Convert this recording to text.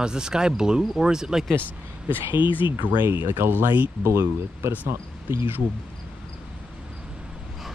Is the sky blue, or is it like this hazy gray, like a light blue, but it's not the usual.